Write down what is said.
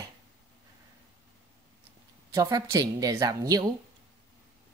Cho phép chỉnh để giảm nhiễu.